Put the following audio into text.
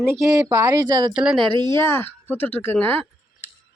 இன்றைக்கி பாரிஜாதத்தில் நிறையா பூத்துட்ருக்குங்க.